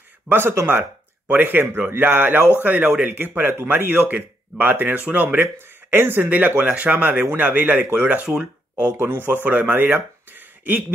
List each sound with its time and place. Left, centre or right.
0.3 s speech: right
8.3 s speech: centre
8.9 s speech: right